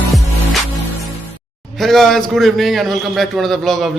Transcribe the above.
Hey guys, good evening and welcome back to another vlog of.